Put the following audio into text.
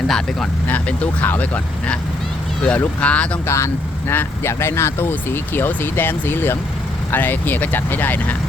Standard ไปก่อนนะเป็นตู้ขาวไปก่อนนะเผื่อลูกค้าต้องการนะอยากได้หน้าตู้สีเขียวสีแดงสีเหลือง อะไรเฮียก็จัดให้ได้นะฮะ.